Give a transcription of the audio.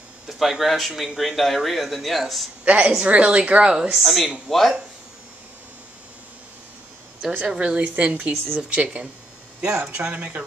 If by grass you mean green diarrhea, then yes. That is really gross. I mean, what? Those are really thin pieces of chicken. Yeah, I'm trying to make a